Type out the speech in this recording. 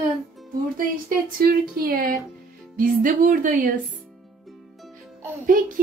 Burada işte Türkiye. Biz de buradayız. Evet. Peki.